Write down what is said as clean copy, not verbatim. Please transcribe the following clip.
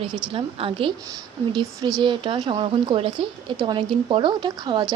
রেখেছিলাম আগেই। আমি ডিপ ফ্রিজে এটা সংরক্ষণ করে রাখি, এতে অনেক দিন পরও এটা খাওয়া যায়।